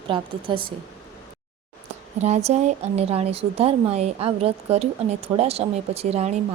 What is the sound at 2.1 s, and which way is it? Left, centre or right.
Speech, right.